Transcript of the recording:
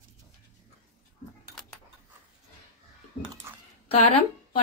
కారం.